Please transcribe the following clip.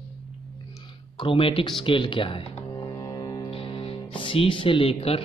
Chromatic scale क्या है? सी से लेकर